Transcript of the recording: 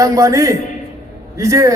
양반이 이제.